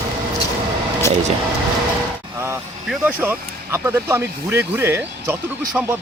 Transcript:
এই যে। প্রিয় দর্শক, আপনাদের তো আমি ঘুরে ঘুরে যতটুকু সম্ভব।